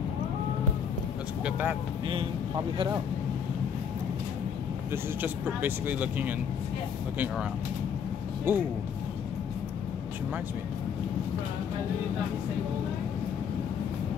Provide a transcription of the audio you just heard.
Let's go get that and probably head out. This is just basically looking and looking around. Ooh, which reminds me.